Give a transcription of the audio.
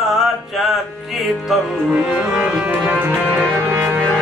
चकितम।